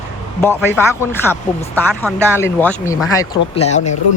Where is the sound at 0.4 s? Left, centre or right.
Centre.